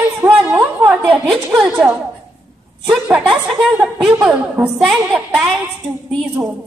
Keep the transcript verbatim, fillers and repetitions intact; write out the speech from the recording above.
Who are known for their rich culture should protest against the people who send their parents to these homes.